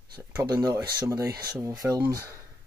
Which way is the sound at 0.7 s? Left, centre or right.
Right.